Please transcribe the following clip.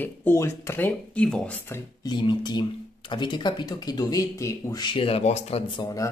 Oltre i vostri limiti. Avete capito che dovete uscire dalla vostra zona.